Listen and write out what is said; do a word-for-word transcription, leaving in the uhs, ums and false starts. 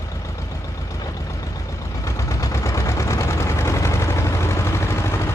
(no speech)